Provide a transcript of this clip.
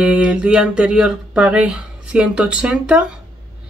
El día anterior pagué 180.